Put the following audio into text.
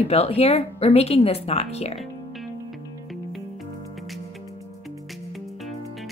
Built here, we're making this not here.